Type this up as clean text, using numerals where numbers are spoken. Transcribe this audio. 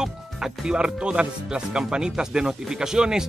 Activar todas las campanitas de notificaciones.